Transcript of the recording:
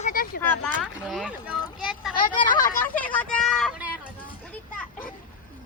화장실 봐봐. 네. 여기에다가 얘들아, 화장실 가자. 그래, 가자. 어디 있다.